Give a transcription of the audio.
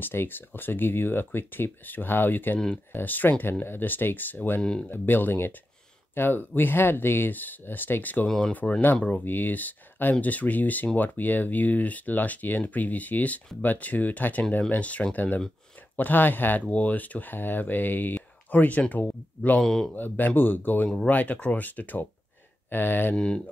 Stakes. Also give you a quick tip as to how you can strengthen the stakes when building it. Now, we had these stakes going on for a number of years. I'm just reusing what we have used last year and the previous years, but to tighten them and strengthen them. What I had was to have a horizontal long bamboo going right across the top, and